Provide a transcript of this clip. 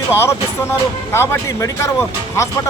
ఆరోపిస్తున్నారు. కాబట్టి medical hospital.